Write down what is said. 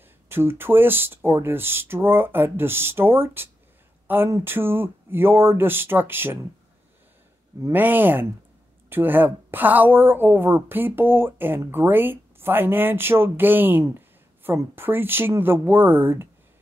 to twist or distort unto your destruction. Man, to have power over people and great financial gain from preaching the word.